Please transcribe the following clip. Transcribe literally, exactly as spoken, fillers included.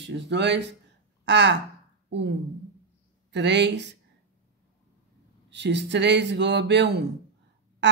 X dois, A um, três, X três igual a B um.